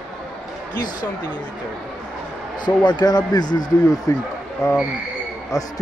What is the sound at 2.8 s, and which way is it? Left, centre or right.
Speech, left.